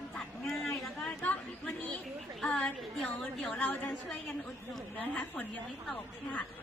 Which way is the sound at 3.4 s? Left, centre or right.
Left.